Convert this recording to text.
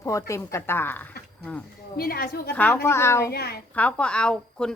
พอเต็มกระตา มีแต่อาชูกระ เขาก็เอา ยาย เขาก็เอาคน